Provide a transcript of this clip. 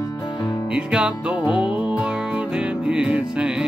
He's got the whole world in his hands.